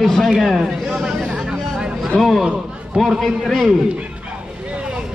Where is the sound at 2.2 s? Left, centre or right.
Centre.